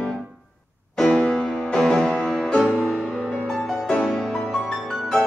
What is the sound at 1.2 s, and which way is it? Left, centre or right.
Music, centre.